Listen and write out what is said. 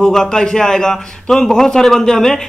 होगा, कैसे आएगा। तो बहुत सारे बंदे हमें।